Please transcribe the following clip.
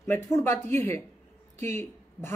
महत्वपूर्ण बात यह है कि।